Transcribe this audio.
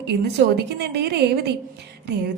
എന്ന് ചോദിക്കുന്നുണ്ട് രേവതി. രേവതി.